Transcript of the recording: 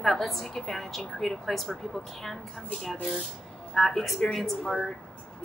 Let's take advantage and create a place where people can come together, experience art.